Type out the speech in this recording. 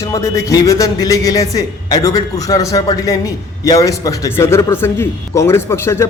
मध्ये देखील निवेदन दिले गेल्याचे ॲडव्होकेट कृष्णा रसाळ पाटील यांनी यावेळी स्पष्ट केले. सदर प्रसंगी काँग्रेस पक्षाच्या.